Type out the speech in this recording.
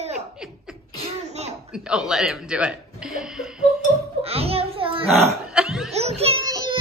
Don't let him do it. I know so. You can't.